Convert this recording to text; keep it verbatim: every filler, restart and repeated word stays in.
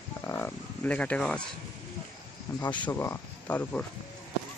লেখা টেখাও আছে, ভাষ্য বা তার উপর।